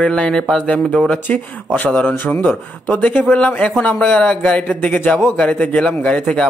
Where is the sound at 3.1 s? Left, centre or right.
Left.